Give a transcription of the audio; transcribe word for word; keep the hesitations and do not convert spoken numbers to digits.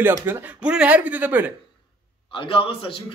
Yapıyorsun. Bunun her videoda böyle. Aga ama saçım.